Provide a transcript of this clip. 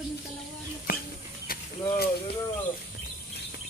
Hello, hello.